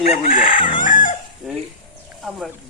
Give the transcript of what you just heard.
এই আমরা।